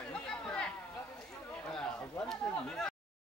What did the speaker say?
Ah, agora terminou.